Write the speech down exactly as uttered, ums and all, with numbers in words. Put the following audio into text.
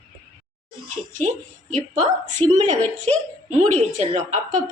கொதிச்சிச்சு. இப்போ சிம்மில் வச்சு மூடி வச்சிடுறோம். அப்போ.